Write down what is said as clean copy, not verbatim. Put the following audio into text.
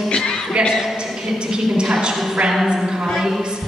Forget to keep in touch with friends and colleagues.